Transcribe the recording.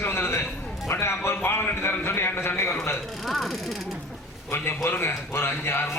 வந்துடுது. உடனே அப்போ ஒரு பாலம் கட்டி தரேன்னு சொல்லி என்கிட்ட சண்டைக்கு வரக்கூடாது. கொஞ்சம் பொறுங்க, ஒரு 5-6.